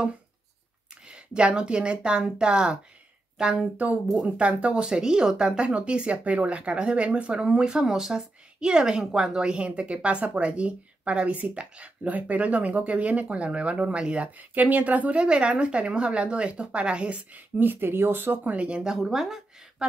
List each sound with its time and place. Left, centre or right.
1.0 s speech: centre
3.8 s speech: right
17.6 s speech: right
18.9 s speech: centre